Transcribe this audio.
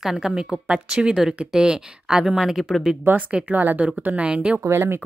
కనుక మీకు పచ్చివి దొరికితే అవి మనకి ఇప్పుడు బిగ్ బాస్కెట్లో అలా దొరుకుతున్నాయండి. ఒకవేళ మీకు